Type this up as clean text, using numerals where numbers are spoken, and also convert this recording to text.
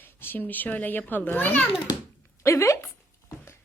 Şimdi şöyle yapalım. Evet.